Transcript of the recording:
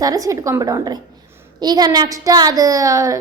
ಸರಿಸಿ ಇಟ್ಕೊಂಬಿಡೋಣ್ರಿ. ಈಗ ನೆಕ್ಸ್ಟ್ ಅದು.